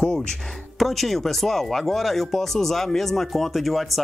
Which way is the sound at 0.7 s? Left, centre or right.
Centre.